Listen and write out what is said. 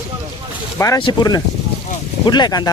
1200 पूर्ण. कुठला आहे कांदा?